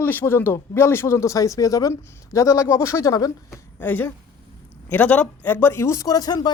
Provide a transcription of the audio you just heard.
40 পর্যন্ত, 42 পর্যন্ত সাইজ পেয়ে যাবেন। যাদের লাগবে অবশ্যই জানাবেন। এই যে এটা যারা একবার ইউজ করেছেন বা।